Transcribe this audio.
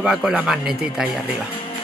Va con la magnetita ahí arriba.